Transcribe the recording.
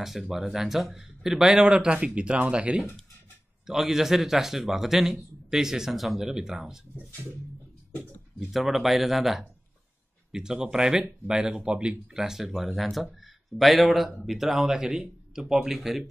Translate भएर जान्छ। फेरि बाहिरबाट ट्राफिक भित्र आउँदाखेरि त्यो अघि जसरी ट्रान्सलेट भएको थियो नि, त्यही सेसन सम्झेर भित्र आउँछ। भित्रबाट बाहिर जाँदा भित्रको प्राइभेट, बाहिरको पब्लिक ट्रान्सलेट भएर जान्छ। बाहिरबाट भित्र आउँदाखेरि त्यो पब्लिक फेरि।